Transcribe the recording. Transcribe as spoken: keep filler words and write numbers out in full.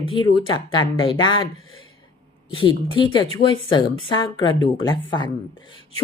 ที่รู้จักกันในด้าน หินที่จะช่วยเสริมสร้างกระดูกและฟัน